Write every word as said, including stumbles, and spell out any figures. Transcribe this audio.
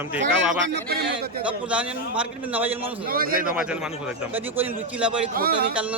ते का बाबा? कपूर मार्केट मध्ये नवाजेल माणूस होता. लय नमाजेल माणूस होता एकदम. कधी कोणी लुची लबाडी खोटं नाही चालणार.